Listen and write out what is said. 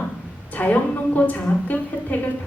자영농고 장학금 혜택을